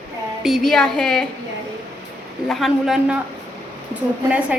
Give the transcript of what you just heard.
TV आहे. लहान मुलांना झोपण्यासाठी.